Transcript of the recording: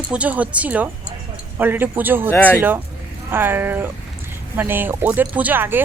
পুজো হচ্ছিল, অলরেডি পুজো হচ্ছিল। আর মানে ওদের পুজো আগে।